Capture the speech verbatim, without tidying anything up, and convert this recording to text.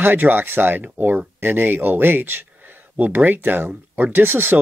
Hydroxide, or N A O H, will break down or disassociate.